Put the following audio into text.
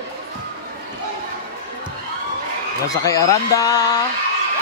Nasa kay Aranda.